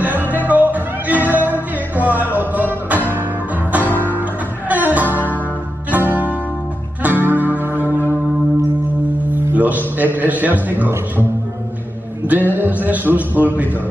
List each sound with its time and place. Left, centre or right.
0.0 s music: right
3.9 s music: left
4.2 s music: right
9.3 s music: right
10.1 s a man's voice: right
12.3 s a man's voice: right